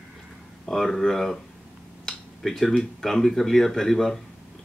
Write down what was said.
और पिक्चर भी काम भी कर लिया पहली बार।